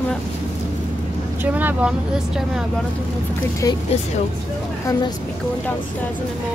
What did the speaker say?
Gemini 1, this Gemini 1, I don't know if I could take this hill. I must be going downstairs in a moment.